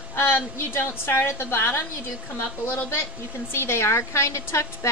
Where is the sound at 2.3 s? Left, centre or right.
Left.